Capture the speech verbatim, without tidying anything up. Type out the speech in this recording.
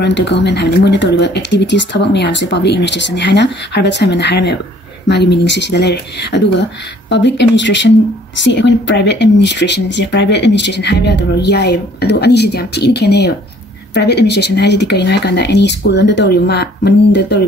The government ꯍꯥꯏꯕꯅꯤ। ꯃꯣꯏꯅ ꯇꯧꯔꯤꯕ ꯑꯦꯛꯇꯤꯚꯤꯇꯤꯁ, ꯊꯕꯛ ꯃꯌꯥꯝꯁꯦ ꯄꯕ꯭ꯂꯤꯛ ꯑꯦꯗꯃꯤꯅꯤꯁꯇ꯭ꯔꯦꯁꯟꯅꯤ ꯍꯥꯏꯅ ꯍꯔꯕꯔꯠ ꯁꯥꯏꯃꯟꯅ ꯍꯥꯏꯔꯝꯃꯦꯕ। ꯃꯥꯒꯤ ꯃꯤꯅꯤꯡꯁꯦ ꯁꯤꯗ ꯂꯩꯔꯦ। ꯑꯗꯨꯒ ꯄꯕ꯭ꯂꯤꯛ ꯑꯦꯗꯃꯤꯅꯤꯁꯇ꯭ꯔꯦꯁꯟ ꯁꯤ ꯑꯩꯈꯣꯏꯅ ꯄ꯭ꯔꯥꯏꯚꯦꯠ ꯑꯦꯗꯃꯤꯅꯤꯁꯇ꯭ꯔꯦꯁꯟꯁꯦ ꯄ꯭ꯔꯥꯏꯚꯦꯠ ꯑꯦꯗꯃꯤꯅꯤꯁꯇ꯭ꯔꯦꯁꯟ ꯍꯥꯏꯕ ꯌꯥꯗꯕ꯭ꯔꯣ? ꯌꯥꯏꯌꯦꯕ। ꯑꯗꯣ ꯑꯅꯤꯁꯤꯗꯤ ꯌꯥꯝ ꯊꯤꯅ ꯈꯦꯠꯅꯩꯌꯦꯕ। ꯄ꯭ꯔꯥꯏꯚꯦꯠ ꯑꯦꯗꯃꯤꯅꯤꯁꯇ꯭ꯔꯦꯁꯟ ꯍꯥꯏꯁꯤꯗꯤ ꯀꯔꯤꯅꯣ ꯍꯥꯏ ꯀꯥꯟꯗ ꯑꯦꯅꯤ ꯁ꯭ꯀꯨꯜ ꯑꯃꯗ ꯇꯧꯔꯤꯕ ꯃꯥ ꯃꯅꯨꯡꯗ ꯇꯧꯔꯤꯕ।